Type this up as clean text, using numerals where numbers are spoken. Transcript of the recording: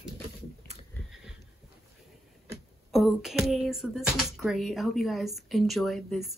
Okay, so this was great. I hope you guys enjoyed this.